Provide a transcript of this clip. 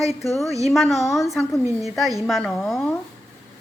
화이트 2만원 상품입니다. 2만원.